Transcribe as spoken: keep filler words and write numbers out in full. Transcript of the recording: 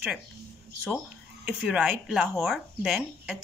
Strip. So if you write Lahore, then